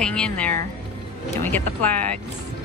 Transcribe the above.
Hang in there. Can we get the flags?